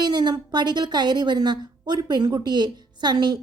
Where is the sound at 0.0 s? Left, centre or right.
Right.